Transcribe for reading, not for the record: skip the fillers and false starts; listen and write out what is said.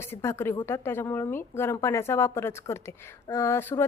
व्यवस्थित भाकरी होतात, त्याच्यामुळं मी गरम पाण्याचा वापरच करते. सुरुवात.